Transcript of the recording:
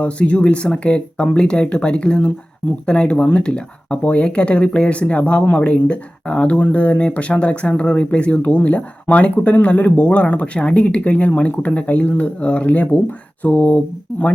Siju വിൽസണൊക്കെ complete ആയിട്ട് പരിക്കിൽ നിന്നും മുക്തനായിട്ട് വന്നിട്ടില്ല. അപ്പോൾ എ കാറ്റഗറി പ്ലെയേഴ്സിന്റെ അഭാവം അവിടെ ഉണ്ട്. അതുകൊണ്ട് തന്നെ പ്രശാന്ത് അലക്സാണ്ടർ റീപ്ലേസ് ചെയ്യുമെന്ന് തോന്നുന്നില്ല. മണിക്കുട്ടനും നല്ലൊരു ബോളറാണ്. പക്ഷേ അടി കിട്ടിക്കഴിഞ്ഞാൽ മണിക്കുട്ടന്റെ കയ്യിൽ നിന്ന് റിലേ പോവും. സോ.